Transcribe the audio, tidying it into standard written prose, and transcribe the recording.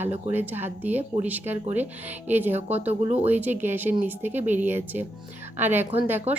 ভালো করে ঝাড় দিয়ে পরিষ্কার করে এই যে কতগুলো ওই যে গ্যাসের নিচ থেকে বেরিয়েছে। আর এখন দেখো।